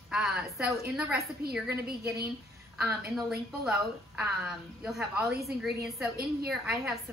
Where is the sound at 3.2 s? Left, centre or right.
Centre.